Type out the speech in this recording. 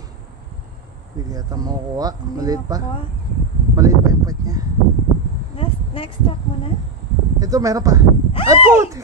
Hindi yata makukuha. Maliit pa. Maliit pa yung puwet niya. Next track mo na. Ito, meron pa. Ay, putik!